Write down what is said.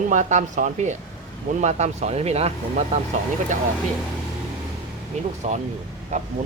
มาตามศรพี่หมุนมาตามศรนะพี่นะหมุนมาตามศรนี้ก็จะออกพี่ มีลูกศรอยู่ครับหมุน